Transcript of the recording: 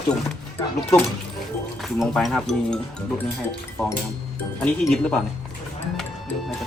จุ่มลูกตุ้ม จุ่มลงไปนะครับ มีลูกนี้ให้ฟองนะครับ อันนี้ที่ยึดหรือเปล่าเนี่ย น่าจะ